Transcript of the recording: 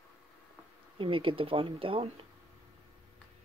Let me get the volume down.